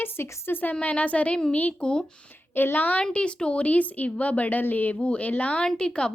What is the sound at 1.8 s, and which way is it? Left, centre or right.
Speech, centre.